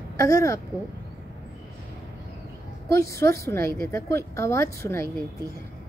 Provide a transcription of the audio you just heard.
अगर आपको कोई स्वर सुनाई देता, कोई आवाज़ सुनाई देती है।